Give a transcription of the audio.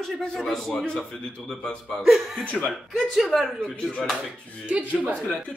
Sur la droite, ça fait des tours de passe-passe. Queue de cheval. Queue de cheval aujourd'hui. Queue de cheval effectué. Queue de Je pense que la queue de